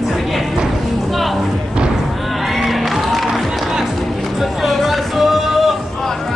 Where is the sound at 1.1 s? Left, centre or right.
Centre.